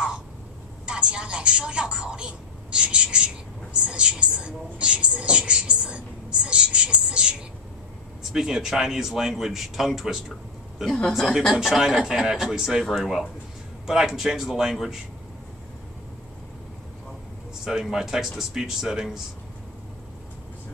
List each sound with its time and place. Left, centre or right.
0.8 s a woman's voice: centre
8.2 s speech: centre
10.9 s a woman's voice: centre
11.6 s a woman's voice: centre
17.6 s a woman's voice: centre